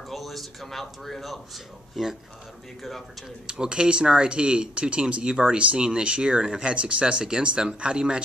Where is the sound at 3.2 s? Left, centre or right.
Right.